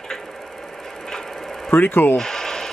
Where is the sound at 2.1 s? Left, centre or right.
Centre.